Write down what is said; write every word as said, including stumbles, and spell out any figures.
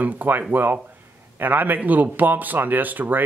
Quite well. And I make little bumps on this to raise.